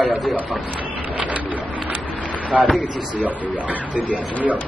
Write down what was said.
要这要放，啊，这个就是要不要，这点心要。